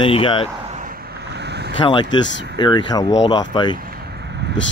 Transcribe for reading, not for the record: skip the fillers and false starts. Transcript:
Then you got kind of like this area kind of walled off by the